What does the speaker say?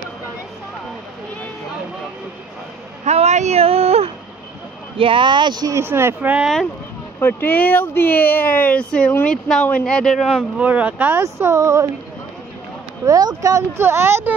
How are you? Yeah, she is my friend for 12 years. We'll meet now in Edinburgh Castle. Welcome to Edinburgh.